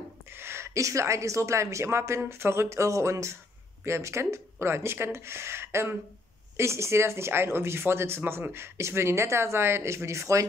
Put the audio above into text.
Ich will eigentlich so bleiben, wie ich immer bin. Verrückt, irre und wie ihr mich kennt oder halt nicht kennt. Ich sehe das nicht ein, irgendwelche Vorsätze zu machen. Ich will nie netter sein, ich will die Freunde.